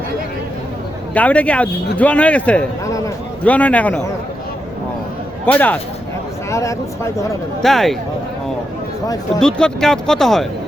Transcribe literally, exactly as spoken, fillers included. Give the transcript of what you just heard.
গাভিটা কি আ- জোয়ান হয়ে গেছে? না না না। জোয়ান হয় না এখনো? কয় দাঁত? আর এখন ছয় ধরা। তাই? ও। দুধ কত কত হয়?